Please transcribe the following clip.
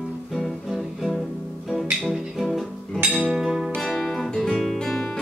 (no speech)